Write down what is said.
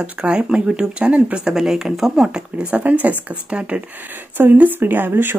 Subscribe my YouTube channel and press the bell icon for more tech videos. So friends, let's get started. So in this video I will show